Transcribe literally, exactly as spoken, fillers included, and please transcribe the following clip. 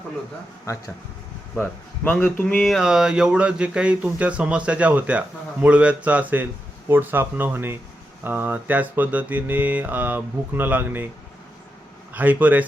दाखवलं होतं. अच्छा, बर. मग तुम्ही अ, एवढं जे काही तुमच्या समस्या ज्या होत्या, हा, हा. मुळव्याधचा असेल, पोट साफ न होणे, अ, त्याच पद्धतीने अ, भूक न लागणे, हायपर.